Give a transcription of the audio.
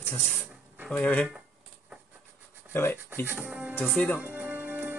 ちょっと、やばいやばい。やばい。女性でも。